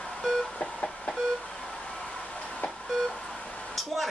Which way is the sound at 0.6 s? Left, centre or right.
Left.